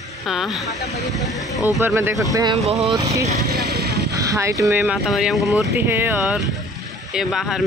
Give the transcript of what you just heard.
हाँ, ऊपर में देख सकते हैं बहुत ही हाइट में माता मरियम का मूर्ति है। और ये बाहर।